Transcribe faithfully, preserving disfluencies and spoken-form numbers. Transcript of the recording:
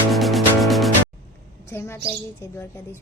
જય માતાજી, જય દ્વારકાધીશ.